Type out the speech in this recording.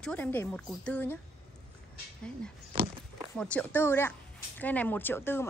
Chút em để 1,4 củ nhá. Đấy này. 1,4 triệu đấy ạ. Cây này 1,4 triệu.